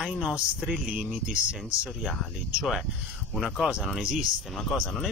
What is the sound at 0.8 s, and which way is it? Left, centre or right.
Speech, right.